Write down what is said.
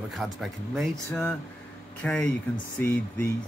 The cards back in later. Okay, you can see the